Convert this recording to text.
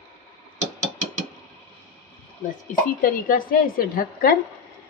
बस इसी तरीक़ा से इसे ढककर।